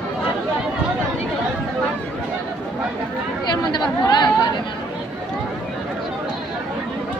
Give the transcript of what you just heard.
এর মধ্যে আবার ঘোরা করে মানুষ।